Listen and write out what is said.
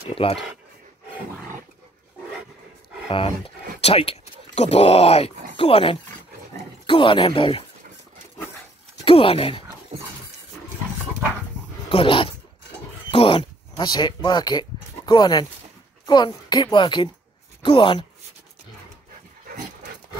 Good lad. And take. Good boy. Go on then. Go on then, Boo. Go on then. Good lad. Go on. That's it. Work it. Go on then. Go on. Keep working. Go on.